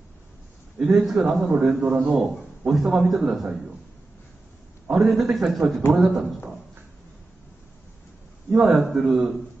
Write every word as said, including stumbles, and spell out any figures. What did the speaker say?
エヌエイチケーの朝の連ドラのお日様見てくださいよ。あれで出てきた人たち奴隷だったんですか？今やってる。